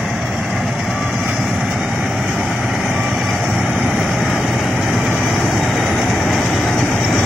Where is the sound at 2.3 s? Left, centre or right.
Left.